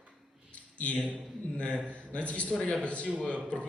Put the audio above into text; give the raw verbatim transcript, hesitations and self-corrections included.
І на цій історії я би хотів.